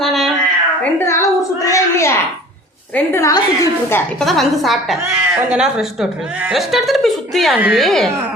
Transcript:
தானே 2 நாளாக ஊர் சுற்றுறதே இல்லையா? 2 நாளாக சுற்றிட்டு இருக்க. இப்போ தான் வந்து சாப்பிட்டேன். கொஞ்ச நேரம் ரெஸ்ட் எடுத்து, ரெஸ்ட் எடுத்துட்டு போய் சுற்றியாண்டி.